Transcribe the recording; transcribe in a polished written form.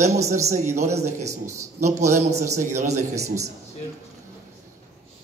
Podemos ser seguidores de Jesús. No podemos ser seguidores de Jesús.